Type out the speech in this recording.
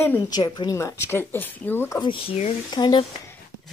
Gaming chair, pretty much. Because if you look over here, kind of,